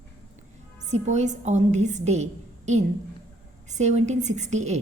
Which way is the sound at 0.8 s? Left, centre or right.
Right.